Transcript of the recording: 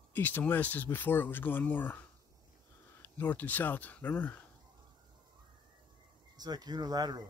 East and west is before it was going more north and south, remember? It's like unilateral.